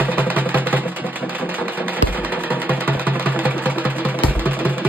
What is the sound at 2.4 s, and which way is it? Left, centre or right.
Music, right.